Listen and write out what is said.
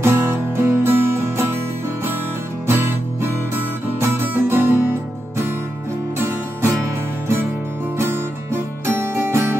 (no speech)